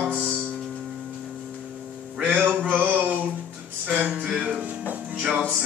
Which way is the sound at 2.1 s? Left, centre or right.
Right.